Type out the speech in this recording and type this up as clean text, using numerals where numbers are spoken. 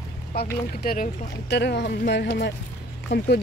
पागलों की तरह हमको।